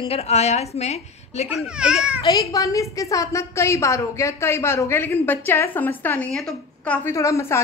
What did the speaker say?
Finger आया इसमें, लेकिन एक बार नहीं, इसके साथ ना कई बार हो गया, कई बार हो गया, लेकिन बच्चा है समझता नहीं है, तो काफ़ी थोड़ा मसाज।